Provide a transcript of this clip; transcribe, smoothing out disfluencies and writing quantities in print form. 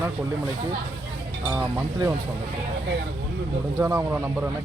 கொல்லிமலைக்கு monthly once வந்துட்டுருக்கோம். முடிஞ்சால் நான் உங்களோட நம்பர் வேணால்.